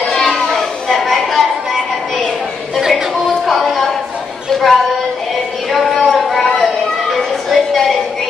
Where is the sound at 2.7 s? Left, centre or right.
Centre.